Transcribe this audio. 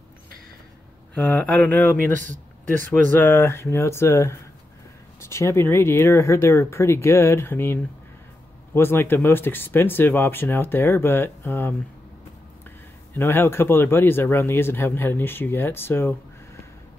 I don't know. I mean, this was, you know, it's a Champion radiator. I heard they were pretty good. I mean, it wasn't like the most expensive option out there, but you know, I have a couple other buddies that run these and haven't had an issue yet. So.